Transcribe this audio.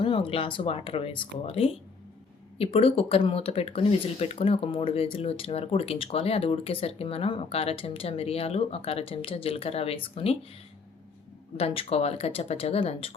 ఒక glass water వేసుకోవాలి. ఇప్పుడు కుక్కర్ మూత పెట్టుకుని విజిల్ పెట్టుకుని ఒక 3 విజిల్లు వచ్చిన వరకు ఉడికించుకోవాలి. అది ఉడికేసరికి మనం ఒక అర చెంచా మిరియాలు, ఒక అర చెంచా జీలకర్ర వేసుకుని దంచుకోవాలి. కచ్చపచ్చగా దంచుకోవాలి.